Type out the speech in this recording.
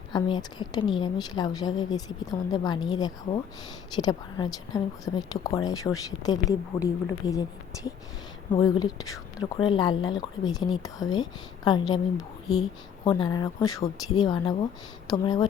আমি আজকে একটা নিরামিষ লাউ শাকের রেসিপি তোমাদের বানিয়ে দেখাবো। সেটা বানানোর জন্য আমি প্রথমে একটু কড়াই সর্ষের তেল দিয়ে বড়িগুলো ভেজে নিচ্ছি। বড়িগুলো একটু সুন্দর করে লাল লাল করে ভেজে নিতে হবে, কারণ এটা আমি বড়ি ও নানা রকম সবজি দিয়ে বানাবো। তোমরা একবার।